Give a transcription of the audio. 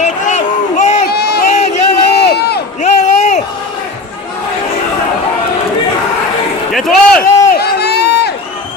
Poď, yellow! Yellow! Je to!